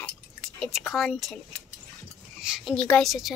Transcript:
It's content. And you guys.